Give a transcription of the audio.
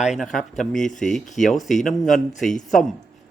นะครับ จะมีสีเขียวสีน้ำเงิน สีส้ม